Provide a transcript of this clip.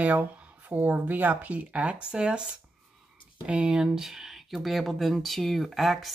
For VIP access, and you'll be able then to access.